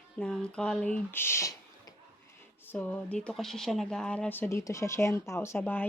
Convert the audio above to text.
Ng college. So, dito kasi siya nag-aaral. So, dito siya yung tao sa bahay.